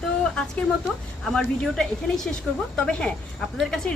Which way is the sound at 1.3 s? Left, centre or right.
Centre.